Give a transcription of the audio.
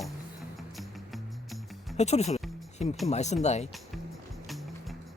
회초리 소리. 힘 많이 쓴다.